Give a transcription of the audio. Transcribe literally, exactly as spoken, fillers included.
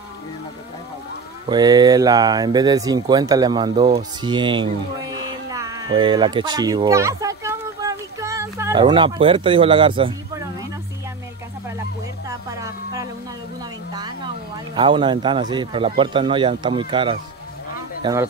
Pues la, en vez de cincuenta le mandó cien. Pues la que chivo. Para mi casa, ¿cómo? Para mi casa. Para una puerta, dijo la garza. Sí, por lo menos sí, ya me alcanza para la puerta, para, para una, alguna ventana o algo. Ah, una ventana, sí, pero la puerta no, ya están muy caras. Ya no.